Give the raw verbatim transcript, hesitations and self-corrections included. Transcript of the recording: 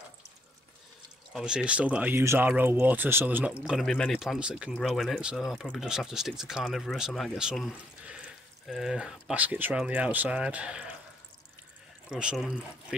Obviously, it's still got to use R O water, so there's not gonna be many plants that can grow in it, so I'll probably just have to stick to carnivorous. I might get some uh, baskets around the outside, grow some.